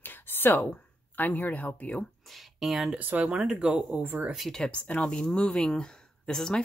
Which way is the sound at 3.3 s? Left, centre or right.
Centre.